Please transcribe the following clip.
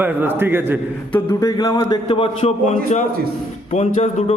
ব্যাস ব্যাস, ঠিক আছে। তো দুটোই গ্ল্যামার দেখতে পাচ্ছ, 50 50 দুটো।